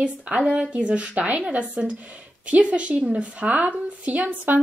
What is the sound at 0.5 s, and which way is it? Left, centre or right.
A woman's voice, centre.